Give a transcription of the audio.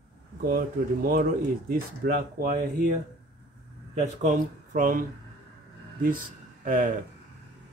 Go to the motor is this black wire here that come from this.